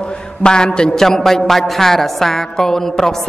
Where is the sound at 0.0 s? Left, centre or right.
Centre.